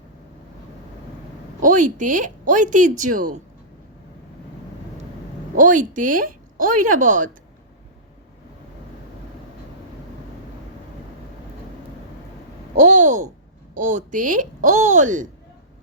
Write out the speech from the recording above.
ঐতে ঐতিহ্য। ঐতে ঐরাবত। ও, ওতে ওল।